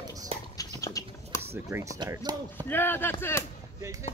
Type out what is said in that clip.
This is a great start. No. Yeah, that's it.